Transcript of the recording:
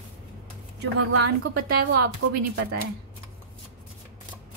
जो भगवान को पता है वो आपको भी नहीं पता है।